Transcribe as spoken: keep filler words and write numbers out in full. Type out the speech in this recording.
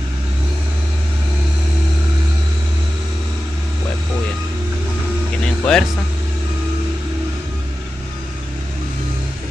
Huepuya. Tienen fuerza.